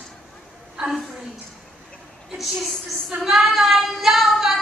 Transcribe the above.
Unafraid. Aegisthus, the man I love.